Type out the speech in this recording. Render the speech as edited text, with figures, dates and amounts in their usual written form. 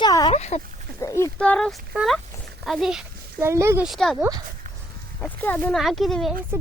ಈಗ ತೋರಿಸ್ತಾರ, ಅದೇ ನಳ್ಳಿಗೆ ಇಷ್ಟ ಅದು. ಅದಕ್ಕೆ ಅದನ್ನು ಹಾಕಿದ್ದೀವಿ.